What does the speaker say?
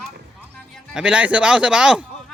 ไม่เป็นไรเสิร์ฟเอาเสิร์ฟเอา